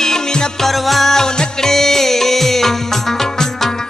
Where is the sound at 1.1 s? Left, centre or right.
Left.